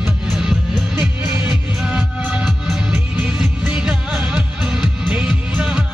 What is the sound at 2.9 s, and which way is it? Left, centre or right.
Music, right.